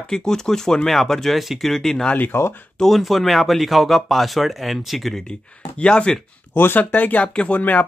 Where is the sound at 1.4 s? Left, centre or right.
Centre.